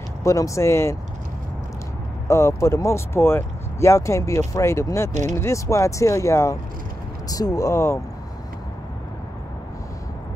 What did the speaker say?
But I'm saying, for the most part, y'all can't be afraid of nothing. And this is why I tell y'all to